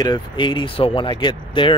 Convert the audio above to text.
80. So when I get there,